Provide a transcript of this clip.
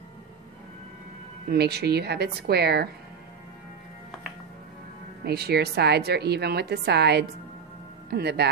Make sure you have it square. Make sure your sides are even with the sides and the back.